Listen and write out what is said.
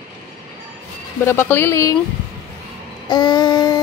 Berapa keliling?